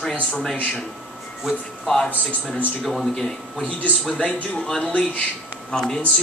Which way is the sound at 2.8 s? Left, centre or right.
Centre.